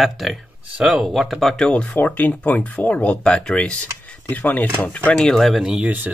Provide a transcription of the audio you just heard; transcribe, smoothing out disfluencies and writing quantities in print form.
Adapter. So what about the old 14.4 volt batteries? This one is from 2011 and uses